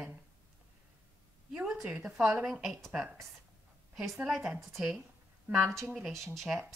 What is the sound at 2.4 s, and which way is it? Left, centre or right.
Speech, centre.